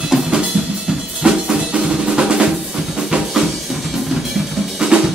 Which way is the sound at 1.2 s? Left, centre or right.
Right.